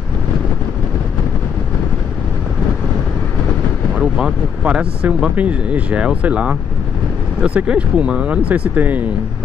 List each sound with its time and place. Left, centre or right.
4.0 s speech: centre